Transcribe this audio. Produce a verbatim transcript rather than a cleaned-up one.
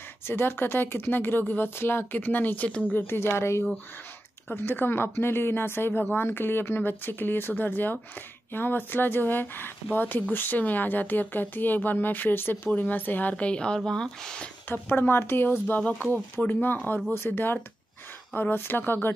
सिद्धार्थ कहता है कितना गिरोगी वत्सला, कितना नीचे तुम गिरती जा रही हो, कम से कम अपने लिए ना सही भगवान के लिए, अपने बच्चे के लिए सुधर जाओ। यहाँ वत्सला जो है बहुत ही गुस्से में आ जाती है और कहती है एक बार मैं फिर से पूर्णिमा से हार गई, और वहाँ थप्पड़ मारती है उस बाबा को पूर्णिमा, और वो सिद्धार्थ और वत्सला का गठ।